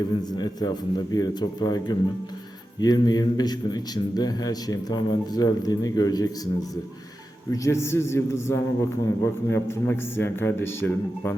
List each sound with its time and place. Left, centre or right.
0.3 s speech: centre